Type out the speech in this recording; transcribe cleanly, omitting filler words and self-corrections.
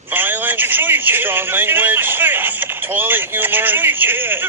Violence, strong language, toilet humor.